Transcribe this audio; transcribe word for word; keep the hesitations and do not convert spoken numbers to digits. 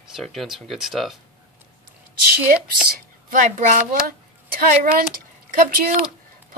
Start doing some good stuff. Chips, Vibrava, Tyrant, Cubchoo,